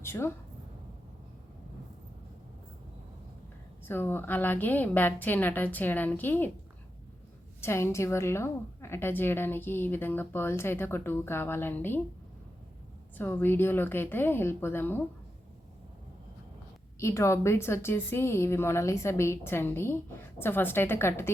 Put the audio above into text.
So అలాగే back chain attach చేయడానికి chain చివర్లో అటాచ్ చేయడానికి ఈ విధంగా పర్ల్స్ అయితే ఒక 2 కావాలండి. సో వీడియోలోకి అయితే వెళ్ళిపోదాము. ఈ డ్రాప్ బీడ్స్ వచ్చేసి ఇవి Mona Lisa beads అండి. సో ఫస్ట్ అయితే కట్టు.